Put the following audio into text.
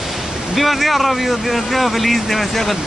Demasiado rápido, demasiado feliz, demasiado contento.